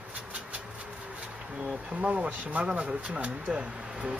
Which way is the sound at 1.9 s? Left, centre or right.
Right.